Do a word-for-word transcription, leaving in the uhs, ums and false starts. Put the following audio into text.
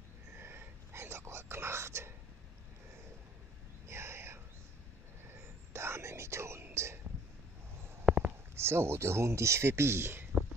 Habt ihr gut gemacht. Ja, ja. Dame mit Hund. So, der Hund ist vorbei.